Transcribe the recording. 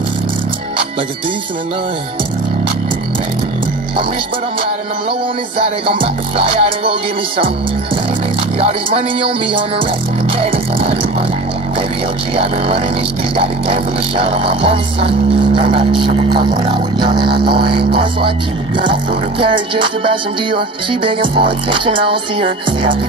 Like a thief in the night. I'm rich, but I'm riding, I'm low on exotic. I'm about to fly out and go get me some. They see all this money on me, on the racks in the bag, that's 100 money. Baby OG, I've been running these streets, got a game full of shine on my mama's son. Learned how to triple cup when I was young, and I know I ain't going, so I keep a gun. I flew to Paris just to buy some Dior. She begging for attention, I don't see her. See, I be